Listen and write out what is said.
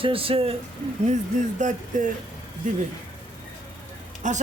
শেষে নিজ নিজ দায়িত্বে দিবে। আশা।